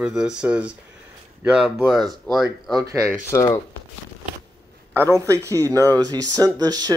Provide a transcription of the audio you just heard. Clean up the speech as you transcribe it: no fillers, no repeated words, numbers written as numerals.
This says, God bless. Like, okay, so I don't think he knows. He sent this shit.